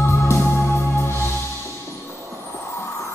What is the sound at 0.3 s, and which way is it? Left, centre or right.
Music, left.